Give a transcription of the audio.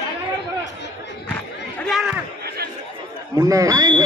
முன்னாள்.